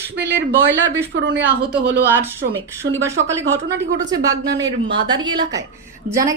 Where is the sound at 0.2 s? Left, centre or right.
Centre.